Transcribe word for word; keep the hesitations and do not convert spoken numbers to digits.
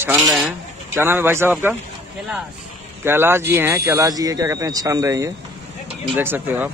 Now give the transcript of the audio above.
छान रहे हैं। क्या नाम है भाई साहब आपका? कैलाश। कैलाश जी हैं। कैलाश जी ये क्या कहते हैं छान रहे हैं, ये देख सकते हो आप।